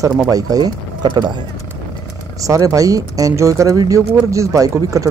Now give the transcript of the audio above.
शर्मा भाई का ये कटड़ा है। सारे भाई एंजॉय करें वीडियो को, और जिस भाई को भी कटड़ा।